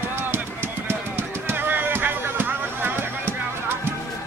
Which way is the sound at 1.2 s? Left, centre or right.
Right.